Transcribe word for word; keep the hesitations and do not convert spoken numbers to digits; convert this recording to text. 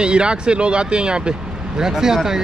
Iraq से लोग आते हैं यहाँ पे। इराक से आता है।